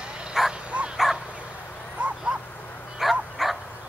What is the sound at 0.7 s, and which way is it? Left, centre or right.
Dog, right.